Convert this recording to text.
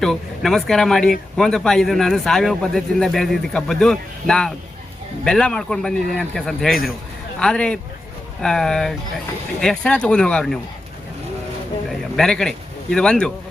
ನಮಸ್ಕಾರ ಮಾಡಿ, ಹೊಂದಪ್ಪ, ಇದು ನಾನು ಸಾವಯವ ಪದ್ಧತಿಯಿಂದ ಬೆಳೆದಿದ್ದ ಕಬ್ಬದ್ದು, ನಾ ಬೆಲ್ಲ ಮಾಡ್ಕೊಂಡು ಬಂದಿದ್ದೇನೆ ಅಂತ ಕೆಲಸ ಅಂತ ಹೇಳಿದರು. ಆದರೆ ಎಕ್ಸ್ಟ್ರಾ ತೊಗೊಂಡು ಹೋಗೋರು ನೀವು ಬೇರೆ ಕಡೆ. ಇದು ಒಂದು.